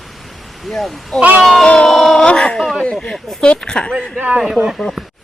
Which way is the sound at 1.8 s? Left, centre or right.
Centre.